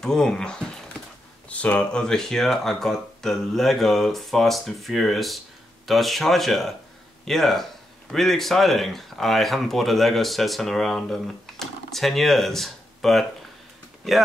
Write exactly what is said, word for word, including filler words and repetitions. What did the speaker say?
Boom. So over here I got the Lego Fast and Furious Dodge Charger. Yeah, really exciting. I haven't bought a Lego set in around um, ten years, but yeah.